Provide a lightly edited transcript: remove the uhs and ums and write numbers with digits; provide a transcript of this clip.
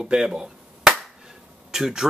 Bebo. To drink.